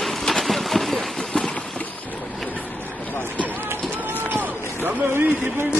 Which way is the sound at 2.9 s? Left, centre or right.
Left.